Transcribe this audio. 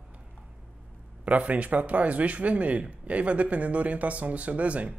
Para frente e para trás, o eixo vermelho. E aí vai depender da orientação do seu desenho.